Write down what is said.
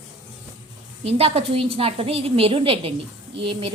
ఇందాక చూపించినట్లునే ఇది maroon red అండి. ఈ మెరూన్.